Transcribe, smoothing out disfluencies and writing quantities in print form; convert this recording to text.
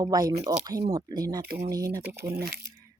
เอาใบมันออกให้หมดเลยนะ ตรงนี้นะทุกคนนะ